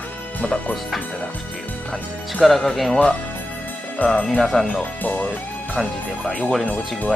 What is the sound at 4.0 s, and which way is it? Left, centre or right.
Speech, left.